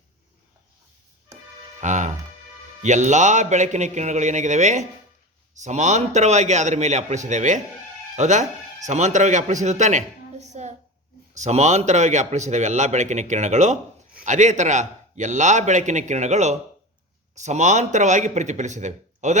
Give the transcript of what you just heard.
ಹಾಂ, ಎಲ್ಲ ಬೆಳಕಿನ ಕಿರಣಗಳು ಏನಾಗಿದ್ದಾವೆ? ಸಮಾಂತರವಾಗಿ ಅದರ ಮೇಲೆ ಅಪ್ಪಳಿಸಿದ್ದಾವೆ, ಹೌದಾ? ಸಮಾಂತರವಾಗಿ ಅಪ್ಪಳಿಸಿದ ತಾನೆ? ಸಮಾಂತರವಾಗಿ ಅಪ್ಪಳಿಸಿದವೆ ಎಲ್ಲ ಬೆಳಕಿನ ಕಿರಣಗಳು. ಅದೇ ಥರ ಎಲ್ಲ ಬೆಳಕಿನ ಕಿರಣಗಳು ಸಮಾಂತರವಾಗಿ ಪ್ರತಿಫಲಿಸಿದವೆ, ಹೌದಾ?